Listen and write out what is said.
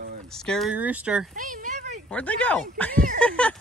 Scary rooster. Hey, Maverick. Where'd they go?